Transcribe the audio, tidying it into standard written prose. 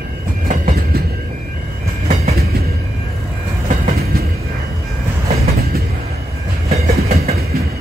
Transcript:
(no speech)